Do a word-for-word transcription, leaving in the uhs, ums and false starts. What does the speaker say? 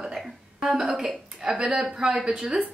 Over there. Um, okay, I'm gonna probably butcher this.